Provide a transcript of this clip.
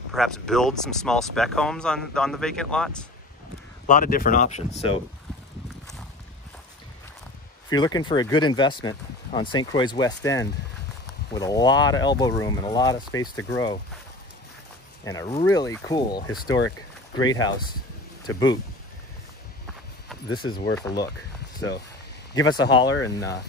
Perhaps build some small spec homes on the vacant lots. A lot of different options. So if you're looking for a good investment on St. Croix's West End with a lot of elbow room and a lot of space to grow and a really cool historic great house to boot, this is worth a look. So give us a holler and